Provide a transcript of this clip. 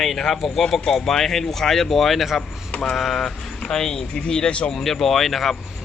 นะครับ ผมก็ประกอบไว้ให้ลูกค้าเรียบร้อยนะครับ มาให้พี่ๆได้ชมเรียบร้อยนะครับ